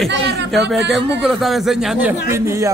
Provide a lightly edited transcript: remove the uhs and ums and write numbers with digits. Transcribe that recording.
Yo veo que el músculo estaba enseñando y espinilla.